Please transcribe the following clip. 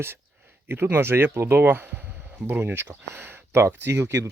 І тут у нас вже є плодова брунючка. Так, ці гілки йдуть.